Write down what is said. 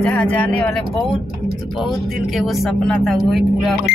जहाँ जाने वाले बहुत बहुत दिन के वो सपना था, वही पूरा।